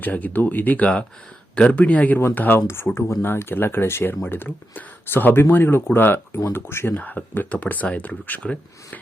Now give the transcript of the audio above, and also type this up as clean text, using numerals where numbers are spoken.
ಆಗಿದ್ದು, ಇದೀಗ ಗರ್ಭಿಣಿಯಾಗಿರುವಂತಹ ಒಂದು ಫೋಟೋವನ್ನು ಎಲ್ಲ ಕಡೆ ಶೇರ್ ಮಾಡಿದರು. ಸೊ ಅಭಿಮಾನಿಗಳು ಕೂಡ ಈ ಒಂದು ಖುಷಿಯನ್ನು ವ್ಯಕ್ತಪಡಿಸ್ತಾ ಇದ್ರು ವೀಕ್ಷಕರೇ.